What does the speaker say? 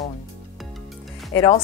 It also